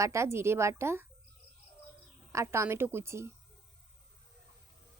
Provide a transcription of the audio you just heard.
বাটা, জিরে বাটা আর টমেটো কুচি।